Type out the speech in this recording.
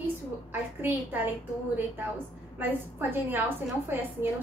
A escrita, a leitura e tal. Mas com a Jane Austen não foi assim, eu não